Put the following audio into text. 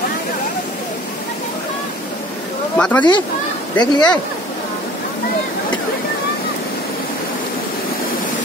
महात्मा जी देख लिए।